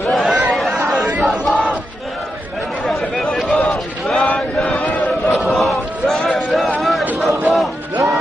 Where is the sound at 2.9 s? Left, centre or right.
Centre.